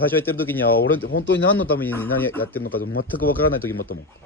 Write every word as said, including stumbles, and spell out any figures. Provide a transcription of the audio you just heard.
最初やってる時には、俺って本当に何のために何やってるのか全くわからない時もあったもん。